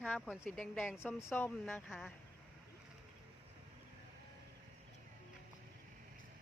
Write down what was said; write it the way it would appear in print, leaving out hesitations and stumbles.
ค่ะผลสีแดงๆส้มๆนะคะ